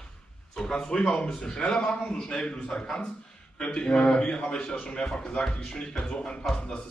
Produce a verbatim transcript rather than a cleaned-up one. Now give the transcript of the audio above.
So, kannst du ruhig auch ein bisschen schneller machen, so schnell wie du es halt kannst. Könnt ihr immer, Ja. wie habe ich ja schon mehrfach gesagt, die Geschwindigkeit so anpassen, dass es